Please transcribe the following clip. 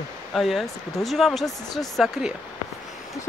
A jesi, pa dođi vamo, šta se sakrio?